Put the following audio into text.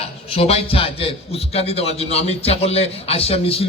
সবাই চায় যে উস্কানি দেওয়ার জন্য। আমি ইচ্ছা করলে আইসা মিছিল।